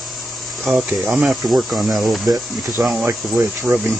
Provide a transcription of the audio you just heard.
Okay, I'm gonna have to work on that a little bit because I don't like the way it's rubbing.